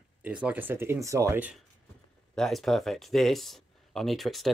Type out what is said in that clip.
Is, like I said, the inside, that is perfect. This, I need to extend.